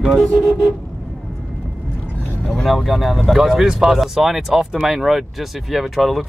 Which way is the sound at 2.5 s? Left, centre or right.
Centre.